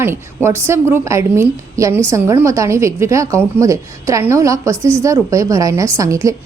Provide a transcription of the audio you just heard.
आणि WhatsApp group admin यांनी संगणमताने वेगवेगळ्या अकाउंटमध्ये 93,35,000 रुपये भरण्यास सांगितले.